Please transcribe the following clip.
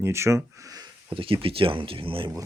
Нічого. Отакий підтягнутий він має бути.